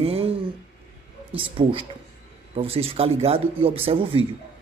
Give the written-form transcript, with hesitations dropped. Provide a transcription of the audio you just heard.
Bem exposto, para vocês ficarem ligados e observar o vídeo.